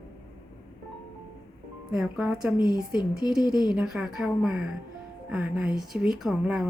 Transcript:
แล้วก็จะมีสิ่งที่ดีๆนะคะเข้ามา ในชีวิตของเรา